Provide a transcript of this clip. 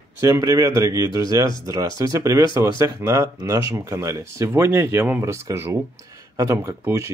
Всем привет, дорогие друзья, здравствуйте, приветствую вас всех на нашем канале. Сегодня я вам расскажу о том, как получить